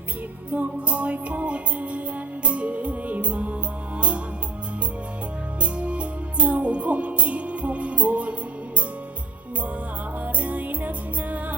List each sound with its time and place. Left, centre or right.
0.5 s music: right
5.6 s music: right
10.2 s music: right